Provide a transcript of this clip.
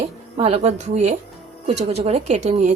ভালো করে ধুয়ে কুচো কুচো করে কেটে নিয়েছি।